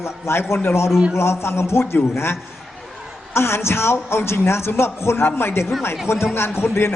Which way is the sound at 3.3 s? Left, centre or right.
Left.